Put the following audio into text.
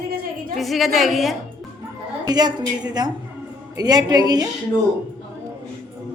পিসির কাছে এগিয়ে যা, এগিয়ে যা, তুমি যেতে দাও, এগিয়ে একটু এগিয়ে যা। বিষ্ণু।